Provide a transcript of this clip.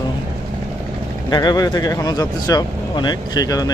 ঢাকার বাইরে থেকে এখনও যাত্রী চাপ অনেক, সেই কারণে।